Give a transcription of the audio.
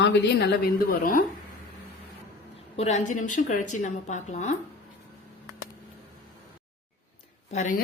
ஆவிலேயே நல்லா வெந்து வரும். ஒரு 5 நிமிஷம் கழிச்சு நம்ம பார்க்கலாம். பாருங்க.